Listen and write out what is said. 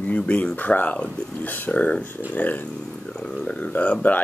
You being proud that you served, but I.